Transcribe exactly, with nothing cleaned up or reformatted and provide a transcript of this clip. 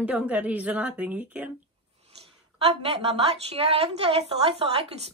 Dungarees and I think you can. I've met my match here, haven't I, Ethel? I thought I could.